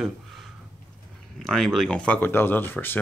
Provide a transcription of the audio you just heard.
I ain't really gonna fuck with those. Those are for sale.